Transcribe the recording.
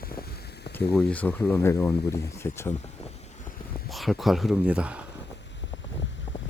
계곡에서 흘러내려온 물이 개천 콸콸 흐릅니다.